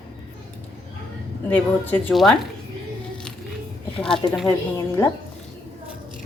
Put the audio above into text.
দেবো হচ্ছে জোয়ান, একটু হাতে ভাবে ভেঙে নিলাম।